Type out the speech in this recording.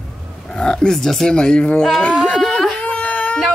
Ah, mimi sijasema hivyo. Na.